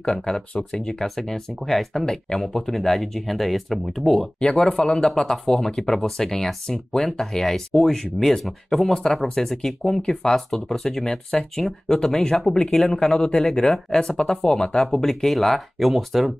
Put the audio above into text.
Cada pessoa que você indicar, você ganha R$ 5 também. É uma oportunidade de renda extra muito boa. E agora falando da plataforma aqui para você ganhar R$ 50 hoje mesmo, eu vou mostrar para vocês aqui como que faz todo o procedimento certinho. Eu também já publiquei lá no canal do Telegram essa plataforma, tá? Publiquei lá, eu mostrando